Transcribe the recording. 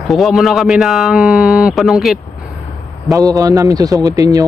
Kukuha muna kami ng panungkit bago ka namin susungkitin yung